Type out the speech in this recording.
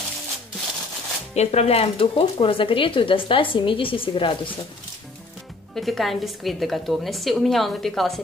И отправляем в духовку, разогретую до 170 градусов. Выпекаем бисквит до готовности. У меня он выпекался